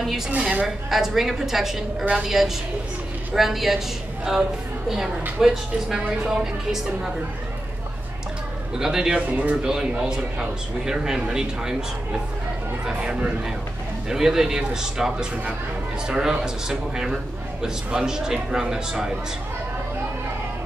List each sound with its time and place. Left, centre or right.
0.3 s speech: right
0.8 s a woman's voice: centre
8.7 s a man's voice: centre
9.2 s speech: right
9.6 s a man's voice: centre
12.8 s a man's voice: centre